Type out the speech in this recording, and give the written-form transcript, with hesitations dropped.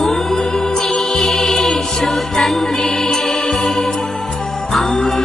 ഉണ്ണീശോ തന്നെ.